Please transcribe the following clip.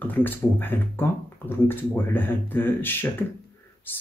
نقدر نكتبوه بحال هكا، نقدروا نكتبوه على هذا الشكل.